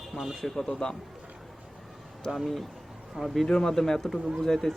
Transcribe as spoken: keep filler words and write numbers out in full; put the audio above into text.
মানুষের কত দাম। তো আমি আমার ভিডিওর মাধ্যমে এতটুকু বুঝাইতে।